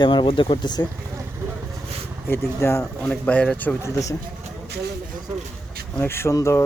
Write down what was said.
Camera বদ্ধ করতেছে। এই দিক দিয়ে অনেক বাইরের ছবি তুলতেছে, অনেক সুন্দর।